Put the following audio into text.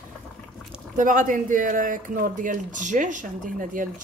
دابا غادي ندير كنور ديال الدجاج، عندي هنا ديال.